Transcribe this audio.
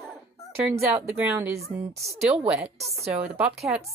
Turns out the ground is still wet, so the bobcats